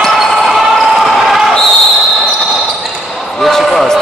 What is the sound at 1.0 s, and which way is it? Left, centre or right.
Basketball bounce, centre.